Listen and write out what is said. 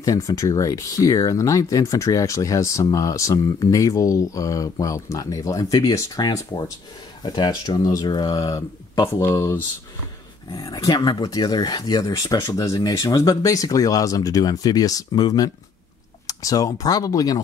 Infantry right here, and the 9th Infantry actually has some naval, well, not naval, amphibious transports attached to them. Those are Buffaloes, and I can't remember what the other special designation was, but it basically allows them to do amphibious movement. So I'm probably going to